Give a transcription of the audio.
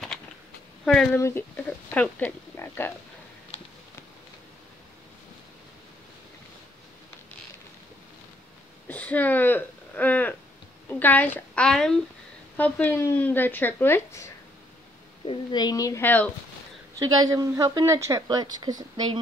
Hold on, let me get her pumpkin back up. So, guys, I'm helping the triplets. They need help. So, guys, I'm helping the triplets because they